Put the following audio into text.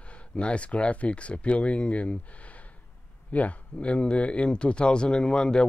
Nice graphics, appealing, and yeah. And in 2001 there